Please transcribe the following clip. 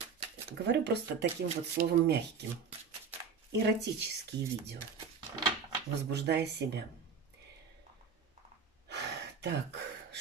Говорю просто таким вот словом мягким. Эротические видео. Возбуждая себя. Так.